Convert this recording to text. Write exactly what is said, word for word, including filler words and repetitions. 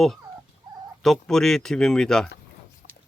독부리 티비입니다.